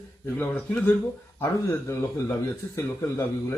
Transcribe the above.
এগুলো আমরা তুলে ধরবো। আরও যে লোকাল দাবি আছে সেই লোকাল দাবিগুলো।